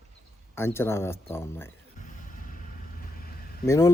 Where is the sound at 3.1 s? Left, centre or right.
Left.